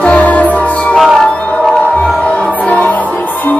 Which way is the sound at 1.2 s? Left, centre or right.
Centre.